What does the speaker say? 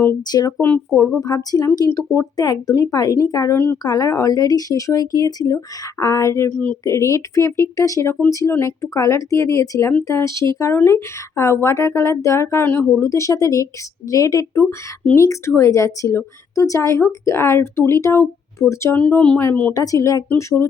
যেরকম করব ভাবছিলাম, কিন্তু করতে একদমই পারিনি, কারণ কালার অলরেডি শেষ হয়ে গিয়েছিল। আর রেড ফেব্রিকটা সেরকম ছিল না, একটু কালার দিয়ে দিয়েছিলাম, তা সেই কারণে ওয়াটার কালার দেওয়ার কারণে হলুদের সাথে রেড একটু মিক্সড হয়ে যাচ্ছিলো। তো যাই হোক, আর তুলিটাও প্রচণ্ড মোটা ছিল, একদম সরু।